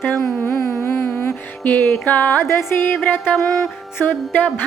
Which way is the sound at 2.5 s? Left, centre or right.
Left.